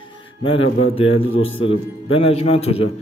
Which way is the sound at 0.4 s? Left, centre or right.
Left.